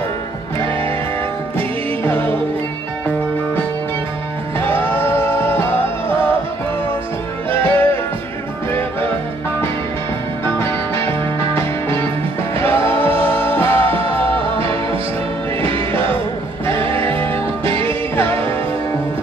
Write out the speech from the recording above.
Rio. Across the Rio River. Across the Rio Grande.